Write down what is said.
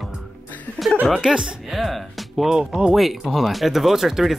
Ruckus? Yeah. Whoa. Oh, wait. Oh, hold on. The votes are 3 to